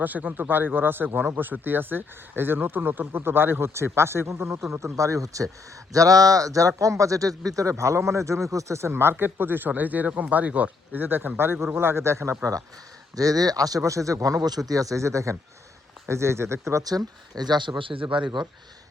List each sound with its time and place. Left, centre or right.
0.0 s speech: right
5.9 s speech: right
13.1 s speech: right
16.8 s speech: right
17.9 s speech: right